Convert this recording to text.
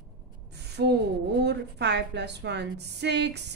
4, 5 plus 1, 6.